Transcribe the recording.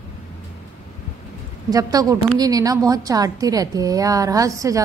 जब तक उठूंगी नहीं ना, बहुत चाटती रहती है यार, हद से ज़्यादा।